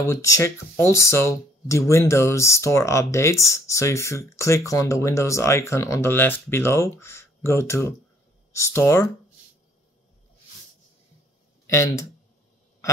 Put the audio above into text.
I would check also the Windows Store updates. So if you click on the Windows icon on the left below, go to Store, and I